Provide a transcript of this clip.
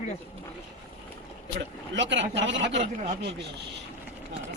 Lock करा, दरवाजा lock करा. हात वरती करा.